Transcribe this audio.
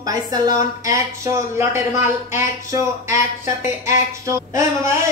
পয়সা লন 100, লটের মাল 100, একসাথে 100। এ মামা।